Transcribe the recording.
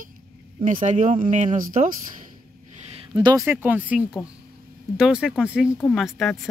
Me salió menos 2. 12,5. 12,5 más tax.